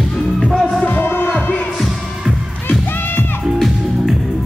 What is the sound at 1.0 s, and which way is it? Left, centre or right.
Music, left.